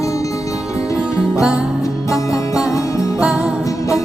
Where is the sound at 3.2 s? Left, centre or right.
Centre.